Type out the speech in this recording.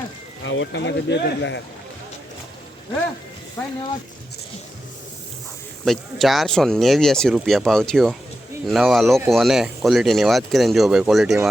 હા, ઓટામાંથી બે ઢગલા. ભાઈ, 489 રૂપિયા ભાવ થયો નવા લોકો. અને ક્વોલિટીની વાત કરીને જો ભાઈ, ક્વોલિટીમાં.